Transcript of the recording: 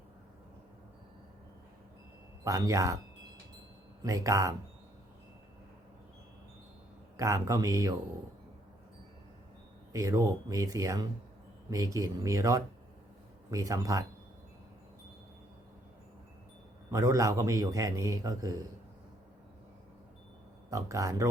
ความอยาก ในกาม กามก็มีอยู่ มีรูปมีเสียง มีกลิ่นมีรส มีสัมผัส มนุษย์เราก็มีอยู่แค่นี้ก็คือ ต้องการรูป